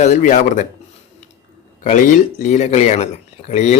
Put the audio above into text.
അതിൽ വ്യാപൃതൻ. കളിയിൽ ലീലകളിയാണല്ലോ. കളിയിൽ.